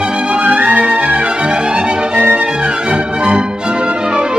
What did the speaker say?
(no speech)